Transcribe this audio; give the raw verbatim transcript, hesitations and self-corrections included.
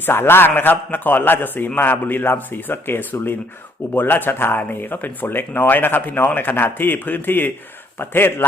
สานล่างนะครับ นครราชสีมาบุรีรัมย์ศรีสะเกษสุรินทร์อุบลราชธานีก็เป็นฝนเล็กน้อยนะครับ พี่น้องในขณะที่พื้นที่ประเทศ